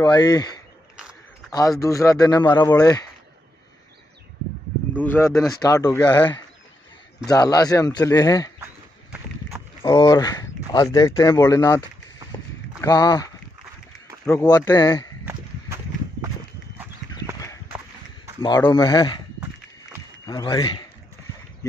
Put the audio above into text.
भाई आज दूसरा दिन है हमारा, बड़े दूसरा दिन स्टार्ट हो गया है। जाला से हम चले हैं और आज देखते हैं भोलेनाथ कहाँ रुकवाते हैं। पहाड़ों में है। और भाई।